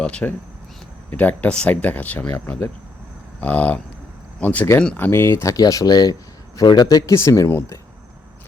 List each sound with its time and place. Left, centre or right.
0.0 s speech: centre; by 5.5 s left
5.5 s speech: left
7.0 s speech: left